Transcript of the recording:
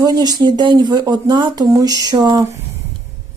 Сьогоднішній день ви одна, тому що.